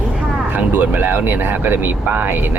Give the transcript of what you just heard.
ทางด่วนมาแล้วเนี่ยนะฮะก็จะมีป้ายนะ